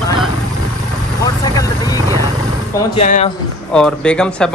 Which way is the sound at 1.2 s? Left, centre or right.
Centre.